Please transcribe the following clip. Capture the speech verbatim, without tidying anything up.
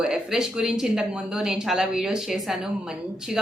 Afresh గురించి ఇంతకు ముందు నేను చాలా వీడియోస్ చేశాను, మంచిగా.